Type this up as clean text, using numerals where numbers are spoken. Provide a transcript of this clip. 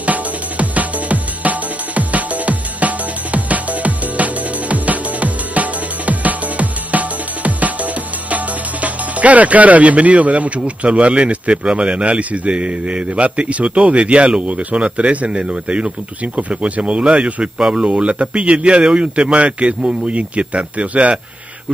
Cara a cara, bienvenido, me da mucho gusto saludarle en este programa de análisis, de debate y sobre todo de diálogo de Zona 3 en el 91.5 frecuencia modulada. Yo soy Pablo Latapí y el día de hoy un tema que es muy, muy inquietante. O sea,